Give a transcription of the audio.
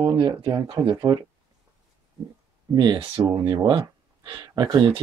Det han kaller for mesonivået. Jeg kan i.